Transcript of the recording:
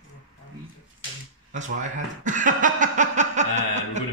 4, 5, 6, 7. That's what I had. And we're going to